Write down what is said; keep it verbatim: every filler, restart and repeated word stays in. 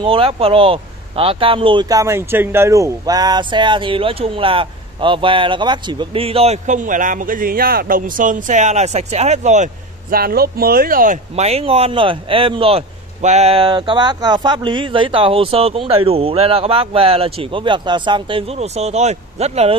ô lét Pro, à, cam lùi, cam hành trình đầy đủ. Và xe thì nói chung là à, về là các bác chỉ việc đi thôi, không phải làm một cái gì nhá. Đồng sơn xe là sạch sẽ hết rồi, dàn lốp mới rồi, máy ngon rồi, êm rồi. Về các bác pháp lý giấy tờ hồ sơ cũng đầy đủ, nên là các bác về là chỉ có việc là sang tên rút hồ sơ thôi, rất là đơn.